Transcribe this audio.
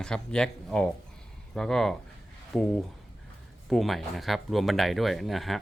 นะครับแยกออกแล้วก็ปูใหม่นะครับ รวมบันไดด้วยนะฮะ